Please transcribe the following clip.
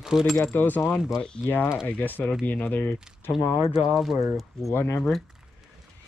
Cool to get those on, but yeah, I guess that'll be another tomorrow job or whenever.